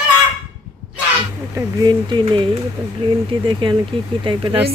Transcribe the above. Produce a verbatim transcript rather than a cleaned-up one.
একটা green tea নেই, তো গ্রিন টি দেখেন কি কি টাইপের আছে।